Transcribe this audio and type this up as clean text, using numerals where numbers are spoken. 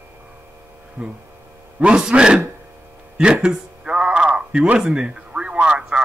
Who? Will Smith! Yes! Yeah. He was in there. It's rewind time.